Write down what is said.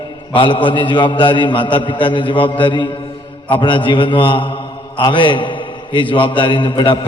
બાળકોની જવાબદારી, માતા પિતાની જવાબદારી આપણા જીવનમાં આવે, એ જવાબદારીને બડા.